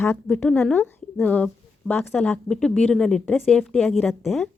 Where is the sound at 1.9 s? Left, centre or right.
Left.